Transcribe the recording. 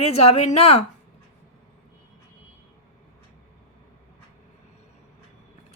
যাবে না।